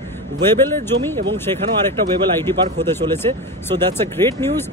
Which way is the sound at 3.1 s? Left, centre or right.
Centre.